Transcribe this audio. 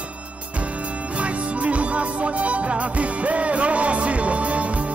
Mais mil razões pra viver. Eu não consigo.